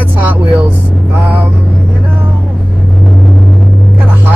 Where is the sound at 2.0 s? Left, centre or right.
Right.